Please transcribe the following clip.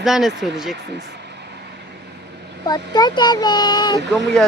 Sizler ne söyleyeceksiniz? Patates. Eko mu geldi?